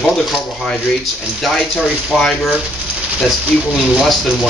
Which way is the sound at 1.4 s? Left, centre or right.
Centre.